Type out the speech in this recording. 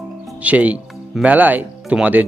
সেই মেলায় তোমাদের।